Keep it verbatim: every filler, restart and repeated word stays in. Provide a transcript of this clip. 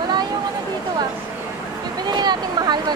Wala yung ano dito ah. Yung binili nating mahal.